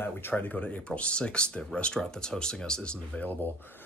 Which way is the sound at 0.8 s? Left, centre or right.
Left.